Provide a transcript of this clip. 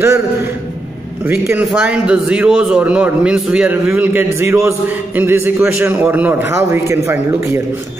We can find the zeros or not, means we will get zeros in this equation or not. How we can find? Look here.